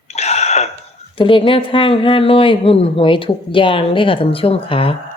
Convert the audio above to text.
ตัวเลขแนวทางฮานอย หุ้นหวยทุกอย่างเลยค่ะท่านผู้ชมค่ะ